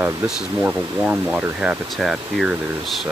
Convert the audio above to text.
This is more of a warm water habitat here. There's